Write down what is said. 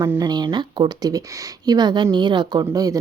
ಮನ್ನಣೆಯನ್ನು ಕೊಡ್ತೀವಿ. ಇವಾಗ ನೀರು ಹಾಕ್ಕೊಂಡು ಇದನ್ನು.